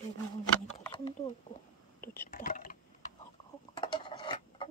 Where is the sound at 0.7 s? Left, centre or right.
Centre.